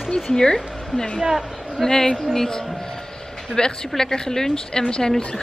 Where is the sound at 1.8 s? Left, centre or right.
Centre.